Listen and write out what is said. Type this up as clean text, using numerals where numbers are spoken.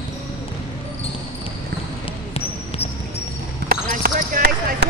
Nice work, guys. Nice work.